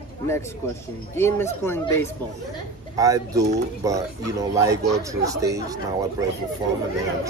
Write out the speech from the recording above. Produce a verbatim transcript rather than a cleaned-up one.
Next question. Do you miss playing baseball? I do, but you know, life go through a stage. Now I play for fun, and then I'm